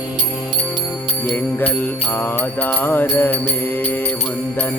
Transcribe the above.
எங்கள் ஆதாரமே உந்தன்.